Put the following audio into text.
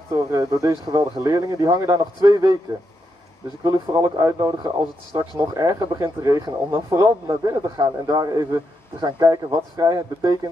Door deze geweldige leerlingen. Die hangen daar nog 2 weken. Dus ik wil u vooral ook uitnodigen als het straks nog erger begint te regenen, om dan vooral naar binnen te gaan en daar even te gaan kijken wat vrijheid betekent.